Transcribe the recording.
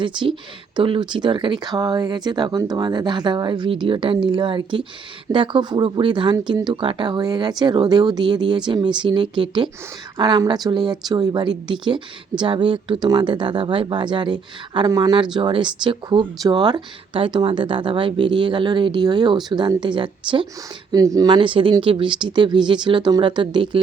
তো লুচি তরকারি খাওয়া হয়ে গেছে, তখন তোমাদের দাদাভাই ভিডিওটা নিল আর কি। দেখো পুরোপুরি ধান কিন্তু কাটা হয়ে গেছে, রোদেও দিয়ে দিয়েছে মেশিনে কেটে। আর আমরা চলে যাচ্ছি ওই বাড়ির দিকে, যাবে একটু তোমাদের দাদাভাই বাজারে। আর মানার জ্বর এসছে, খুব জ্বর, তাই তোমাদের দাদাভাই বেরিয়ে গেল রেডি হয়ে ওষুধ আনতে যাচ্ছে। মানে সেদিনকে বৃষ্টিতে ভিজেছিল, তোমরা তো দেখলে।